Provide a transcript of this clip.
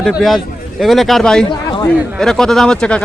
পেঁয়াজ এগুলো কার ভাই? এটা কত দাম হচ্ছে কাকা?